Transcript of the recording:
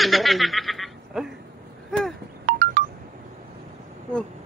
Lain. Oh.